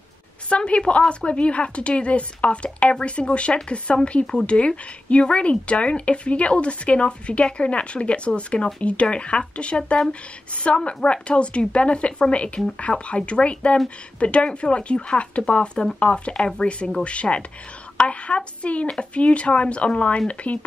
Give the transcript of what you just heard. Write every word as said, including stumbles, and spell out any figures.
Some people ask whether you have to do this after every single shed, because some people do. You really don't. If you get all the skin off, if your gecko naturally gets all the skin off, you don't have to shed them. Some reptiles do benefit from it. It can help hydrate them, but don't feel like you have to bath them after every single shed. I have seen a few times online that people